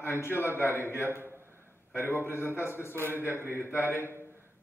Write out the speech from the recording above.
Angela Garinger, care va prezenta scrisorile de acreditare.